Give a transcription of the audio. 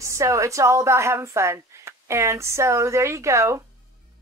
So it's all about having fun. And so there you go.